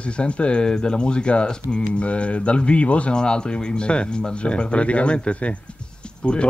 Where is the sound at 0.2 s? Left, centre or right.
Left.